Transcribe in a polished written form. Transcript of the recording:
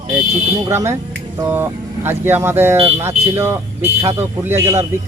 চিতমু গ্রামে। তো আজকে আমাদের নাচ ছিল বিখ্যাত পুরুলিয়া জেলার।